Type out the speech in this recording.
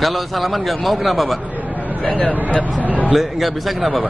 Kalau salaman nggak mau kenapa, Pak? Saya nggak bisa. Nggak bisa kenapa, Pak?